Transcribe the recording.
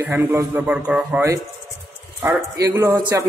Hand gloves ব্যবহার করা হয়। আর এগুলো হচ্ছে।